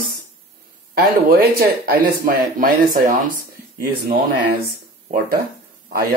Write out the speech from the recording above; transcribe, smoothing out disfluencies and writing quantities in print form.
And OH minus ions is known as what?